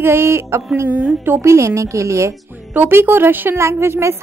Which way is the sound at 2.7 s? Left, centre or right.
Right.